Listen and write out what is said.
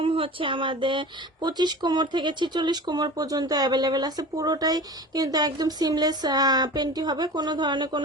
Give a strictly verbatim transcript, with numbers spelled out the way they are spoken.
হচ্ছে আমাদের পঁচিশ কোমর থেকে ছিচল্লিশ কোমর পর্যন্ত অ্যাভেলেবেল আছে। পুরোটাই কিন্তু একদম সিমলেস পেন্টি হবে, কোনো ধরনের কোনো।